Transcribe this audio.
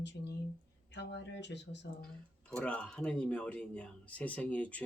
주님, 평화를 주소서. 보라, 하느님의 어린 양, 세상의 죄.